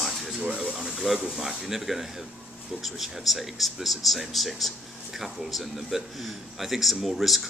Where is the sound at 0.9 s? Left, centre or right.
Centre.